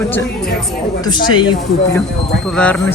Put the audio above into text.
То ще її куплю. Повернусь.